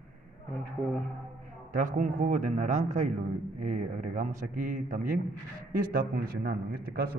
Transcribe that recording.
Trajo un jugo de naranja y lo agregamos aquí también y está funcionando. En este caso.